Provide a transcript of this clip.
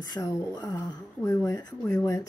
So we went.